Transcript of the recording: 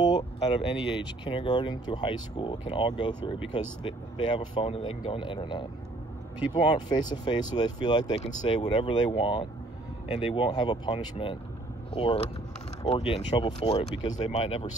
Out of any age, kindergarten through high school, can all go through it because they have a phone and they can go on the internet. People aren't face-to-face, so they feel like they can say whatever they want and they won't have a punishment or get in trouble for it because they might never